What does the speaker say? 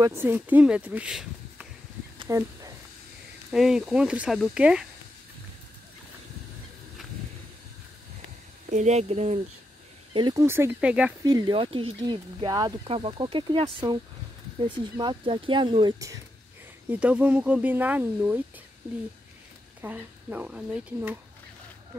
Centímetros. Eu encontro, sabe o quê? Ele é grande. Ele consegue pegar filhotes de gado, cavalo, qualquer criação nesses matos aqui à noite. Então vamos combinar à noite de... Cara, não, à noite não.